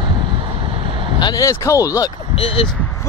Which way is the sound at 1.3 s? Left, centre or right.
Left.